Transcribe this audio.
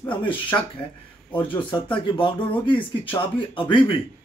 हमें शक है और जो सत्ता की बागडोर होगी इसकी चाबी अभी भी।